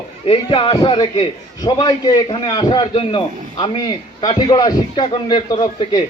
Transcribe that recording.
এইটা আশা রেখে সবাইকে এখানে আসার জন্য আমি কাটিগড়া শিক্ষাখণ্ডের তরফ থেকে।